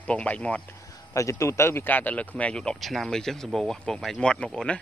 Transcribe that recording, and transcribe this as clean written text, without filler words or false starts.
ពងបែកមាត់តែជាទូទៅវាកើតតែលើក្មេងអាយុ10ឆ្នាំអីចឹងសម្បូរពងបែកមាត់បងប្អូនណា។